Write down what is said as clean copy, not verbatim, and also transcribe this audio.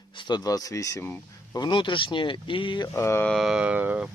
128 внутрішнє і